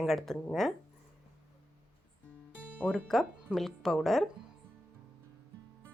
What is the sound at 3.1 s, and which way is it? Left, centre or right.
A woman's voice, centre.